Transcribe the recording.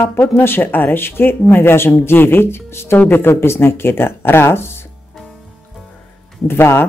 А под наши арочки мы вяжем 9 столбиков без накида. Раз, два,